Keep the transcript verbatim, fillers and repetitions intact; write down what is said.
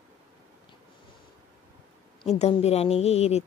ಈ ದಮ್ ಬಿರಿಯಾನಿಗೆ ಈ ರೀತಿ.